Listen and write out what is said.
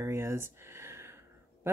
Areas.